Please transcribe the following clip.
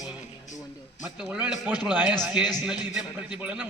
ಮತ್ತೆ ಒಳ್ಳೊಳ್ಳೆ ಪೋಸ್ಟ್ಗಳು IAS, KAS ನಲ್ಲಿ ಇದೇ ಪ್ರತಿಭೆಗಳನ್ನು.